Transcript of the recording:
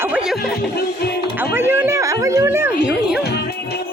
เอาไปอยู่ เอาไปอยู่เร็วเอาไปอยู่เร็วหิวหิว